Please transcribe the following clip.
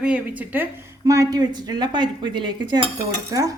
വേവിച്ചിട്ട് മാറ്റി വെച്ചിട്ടുള്ള പരിപ്പ് ഇതിലേക്ക് ചേർത്ത് കൊടുക്കുക.